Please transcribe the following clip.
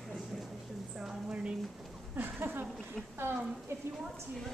So I'm learning. If you want to.